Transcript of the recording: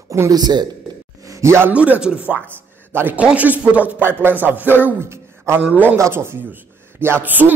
Kunle said. He alluded to the fact that the country's product pipelines are very weak and long out of use. There are too